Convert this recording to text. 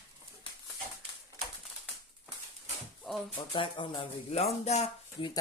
O. O tak ona wygląda.